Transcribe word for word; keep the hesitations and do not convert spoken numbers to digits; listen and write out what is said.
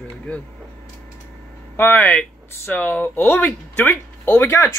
Really good. Alright, so oh we do we oh we got.